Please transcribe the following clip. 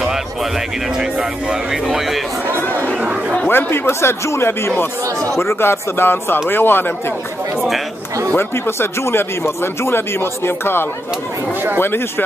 Alcohol, like you don't drink alcohol. We know you is. When people said Junior Demus with regards to dancehall, what you want them think? Eh? When people said Junior Demus, when Junior Demus name call, when the history